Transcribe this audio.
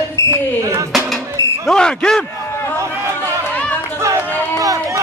Noah, gib!